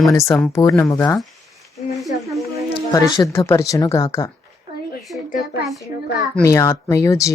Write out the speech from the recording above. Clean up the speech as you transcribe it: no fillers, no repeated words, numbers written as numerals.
మిమ్మను సంపూర్ణముగా పరిశుద్ధపరచునుగాక. మీ ఆత్మయు.